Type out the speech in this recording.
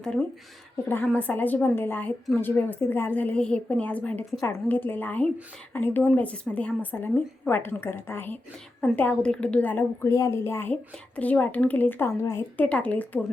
तर मी इकडं हा मसाला जे बनलेला आहे, म्हणजे व्यवस्थित गार झालेले, हे पण याच भांड्यात मी काढून घेतलेला आहे आणि दोन बॅचेसमध्ये हा मसाला मी वाटण करत आहे. पण त्या अगोदर इकडे दुधाला उकळी आलेली आहे, तर जे वाटण केलेले तांदूळ आहेत ते टाकले पूर्ण.